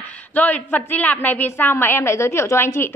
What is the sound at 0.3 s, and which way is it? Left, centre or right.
A woman's voice, left.